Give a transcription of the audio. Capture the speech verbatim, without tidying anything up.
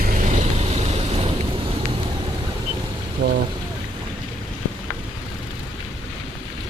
Wow.